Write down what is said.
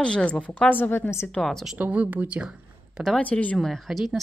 Жезлов указывает на ситуацию, что вы будете подавать резюме, ходить на